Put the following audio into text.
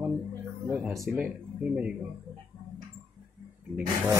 Kan hasilnya ini iki. Bening.